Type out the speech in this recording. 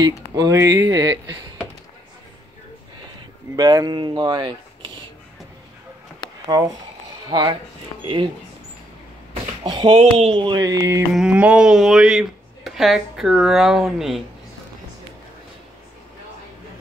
Lately, been like, how hot is, holy moly pepperoni.